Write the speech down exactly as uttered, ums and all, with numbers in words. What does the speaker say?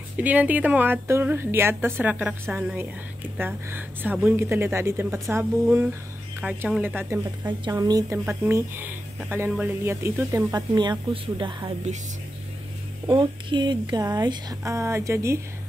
Jadi nanti kita mau atur di atas rak-rak sana ya. Kita sabun kita lihat di tempat sabun, kacang letak tempat kacang, mie tempat mie. Nah, kalian boleh lihat itu tempat mie aku sudah habis. Oke guys, uh, jadi.